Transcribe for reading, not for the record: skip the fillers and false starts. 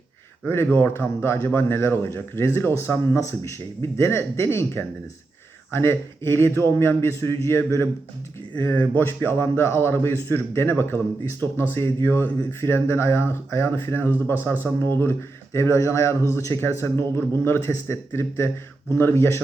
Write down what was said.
Öyle bir ortamda acaba neler olacak? Rezil olsam nasıl bir şey? Bir deneyin kendiniz. Hani ehliyeti olmayan bir sürücüye böyle boş bir alanda al arabayı sür, dene bakalım. İstop nasıl ediyor? Frenden ayağını frene hızlı basarsan ne olur? Debriyajdan ayağını hızlı çekersen ne olur? Bunları test ettirip de bunları bir yaşa.